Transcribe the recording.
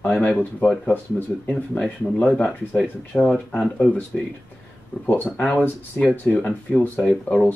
I am able to provide customers with information on low battery states of charge and overspeed. Reports on hours, CO2 and fuel saved are also